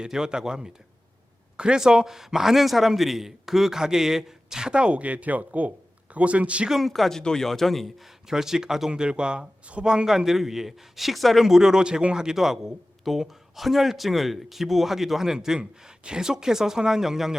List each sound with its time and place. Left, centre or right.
0.0 s a man's voice: centre
4.7 s speech: right
6.7 s a man's voice: centre
6.9 s speech: centre
7.2 s speech: centre
8.3 s a man's voice: centre
8.9 s a man's voice: right; by 11.4 s centre
11.4 s a man's voice: centre